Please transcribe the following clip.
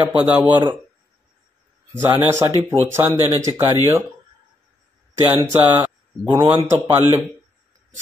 पदावर जाण्यासाठी प्रोत्साहन देण्याचे कार्य त्यांचा गुणवंत पाल्य.